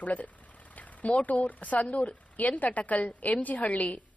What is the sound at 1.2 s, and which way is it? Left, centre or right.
A woman's voice, left.